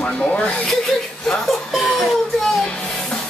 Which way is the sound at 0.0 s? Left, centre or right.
Left.